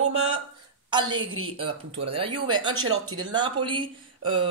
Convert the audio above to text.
Roma, Allegri appunto ora della Juve, Ancelotti del Napoli,